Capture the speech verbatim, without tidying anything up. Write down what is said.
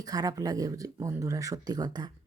খারাপ লাগে বন্ধুরা, সত্যি কথা।